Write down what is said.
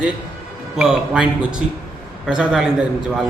పాయింట్కి వచ్చి ప్రసాదాలయం దగ్గర నుంచి వాళ్ళు.